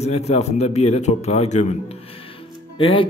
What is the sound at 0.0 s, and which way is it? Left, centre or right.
A man's voice, left.